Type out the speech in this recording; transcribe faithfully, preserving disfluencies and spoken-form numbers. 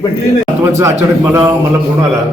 महत्वाचं अचानक मला मला फोन आला.